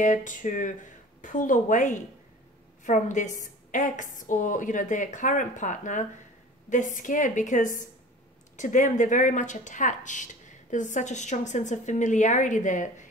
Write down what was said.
To pull away from this ex or, you know, their current partner. They're scared because to them, they're very much attached. There's such a strong sense of familiarity there.